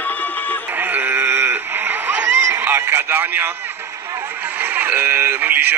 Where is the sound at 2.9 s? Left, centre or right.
Right.